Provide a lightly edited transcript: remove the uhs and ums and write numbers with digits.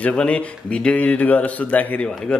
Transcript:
हिजो पनि video edit गरेर सुत्दाखेरि भनेको।